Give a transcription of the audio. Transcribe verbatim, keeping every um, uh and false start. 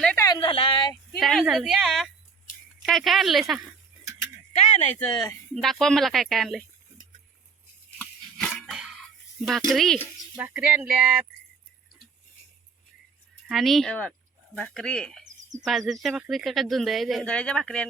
लय टाइम झालाय. तीन वाजलेत. Time झाला. या. काय काय आणलंय सांग. काय आणायचं? दाखवा मला काय काय आणलंय. भाकरी. भाकरी आणल्यात. आणि हे बघ, भाकरी. बाजरीच्या भाकरी का काय जोंधळ्याच्या? जोंधळ्याच्या भाकरी.